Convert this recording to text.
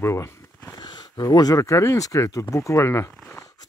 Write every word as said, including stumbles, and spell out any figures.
Было. Озеро Каринское, тут буквально в